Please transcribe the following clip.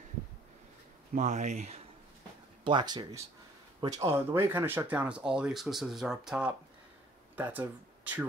My Black Series, which, oh, the way it kind of shut down is all the exclusives are up top. That's a two.